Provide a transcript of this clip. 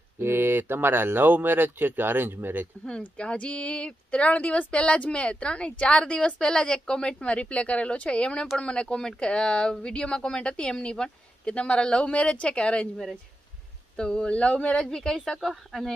કે તમારા love marriage છે કે અરેન્જ મેરેજ? હજી 3 દિવસ પહેલા જ મેં, 3 નહીં, 4 દિવસ પહેલા જ એક કોમેન્ટમાં રિપ્લાય કરેલો છે. એમણે પણ મને કોમેન્ટ, વિડીયોમાં કોમેન્ટ હતી એમની પણ કે તમારા લવ મેરેજ છે કે અરેન્જ મેરેજ? તો લવ મેરેજ બી કહી શકો અને.